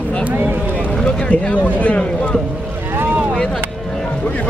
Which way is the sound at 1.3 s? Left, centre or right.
Left.